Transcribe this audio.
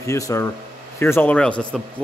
APU server. Here's all the rails. That's the